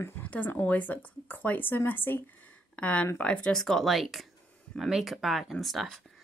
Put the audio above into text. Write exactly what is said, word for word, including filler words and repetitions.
It doesn't always look quite so messy, um, but I've just got like my makeup bag and stuff.